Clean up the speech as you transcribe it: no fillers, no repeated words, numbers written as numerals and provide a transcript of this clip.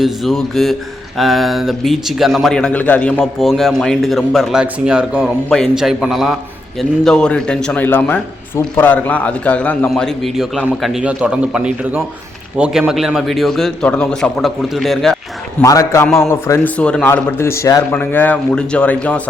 ஜூக்கு, இந்த பீச்சுக்கு, அந்த மாதிரி இடங்களுக்கு அதிகமாக போங்க. மைண்டுக்கு ரொம்ப ரிலாக்ஸிங்காக இருக்கும். ரொம்ப என்ஜாய் பண்ணலாம். எந்த ஒரு டென்ஷனும் இல்லாமல் சூப்பராக இருக்கலாம். அதுக்காக தான் இந்த மாதிரி வீடியோக்கெலாம் நம்ம கண்டினியூவாக தொடர்ந்து பண்ணிகிட்டு இருக்கோம். ஓகே மக்களே, நம்ம வீடியோவுக்கு தொடர்ந்து உங்கள் சப்போர்ட்டாக கொடுத்துக்கிட்டே இருங்க. மறக்காமல் உங்கள் ஃப்ரெண்ட்ஸ் ஒரு 4 பேர்த்துக்கு ஷேர் பண்ணுங்கள். முடிஞ்ச வரைக்கும்.